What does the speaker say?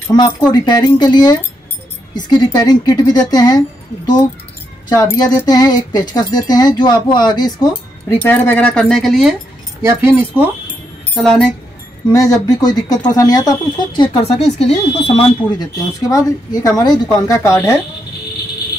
हम आपको रिपेयरिंग के लिए इसकी रिपेयरिंग किट भी देते हैं, 2 चाबियाँ देते हैं, एक पेचकस देते हैं, जो आपको आगे इसको रिपेयर वगैरह करने के लिए या फिर इसको चलाने में जब भी कोई दिक्कत परेशानी आए तो आप उसको चेक कर सकें, इसके लिए इसको सामान पूरी देते हैं। उसके बाद एक हमारे दुकान का कार्ड है।